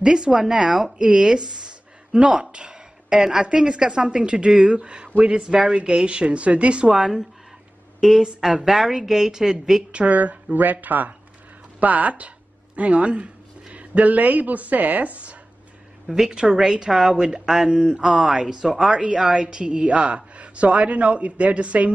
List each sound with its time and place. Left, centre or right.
0.0 s a woman's voice: centre
6.9 s a woman's voice: centre
9.9 s speech: right
16.3 s a woman's voice: right